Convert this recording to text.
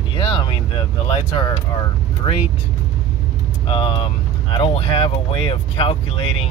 Yeah, I mean, the lights are great. I don't have a way of calculating.